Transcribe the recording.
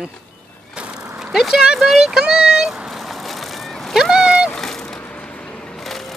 Good job, buddy. Come on. Come on.